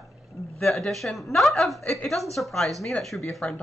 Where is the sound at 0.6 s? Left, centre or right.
Centre.